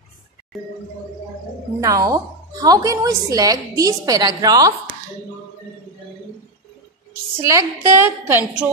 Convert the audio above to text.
Now, how can we select this paragraph? Select the Control.